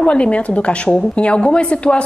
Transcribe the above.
O alimento do cachorro. Em algumas situações,